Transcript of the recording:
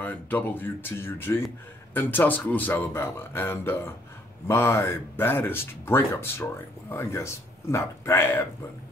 WTUG in Tuscaloosa, Alabama. And my baddest breakup story, well, I guess not bad, but